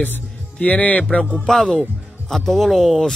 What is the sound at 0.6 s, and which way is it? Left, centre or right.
Speech, left.